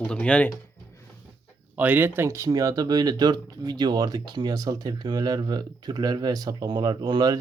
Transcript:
Yani ayrıyeten kimyada böyle 4 video vardı. Kimyasal tepkimeler ve türler ve hesaplamalar. Onları